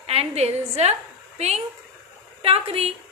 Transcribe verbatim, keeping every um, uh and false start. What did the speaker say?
And there is a pink टोकरी.